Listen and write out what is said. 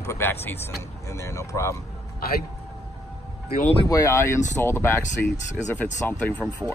Put back seats in there, no problem. The only way I install the back seats is if it's something from Ford.